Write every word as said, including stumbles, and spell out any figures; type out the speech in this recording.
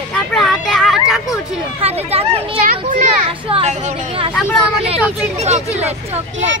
তারপরে হাতে চাকু ছিল, হাতে চাকু নিয়ে চাকু না, আসো আসো এদিকে আসো। তারপরে আমাকে চকলেট দিয়েছিল, চকলেট।